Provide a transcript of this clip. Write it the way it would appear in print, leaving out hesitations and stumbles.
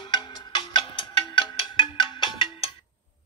(no speech)